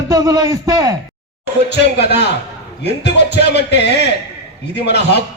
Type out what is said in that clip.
19లో ఇస్తే వచ్చాం కదా. ఎందుకు వచ్చామంటే ఇది మన హక్కు.